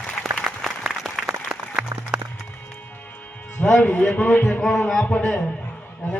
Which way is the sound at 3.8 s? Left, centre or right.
Left.